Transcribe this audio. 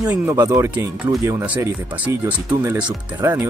Innovador que incluye una serie de pasillos y túneles subterráneos.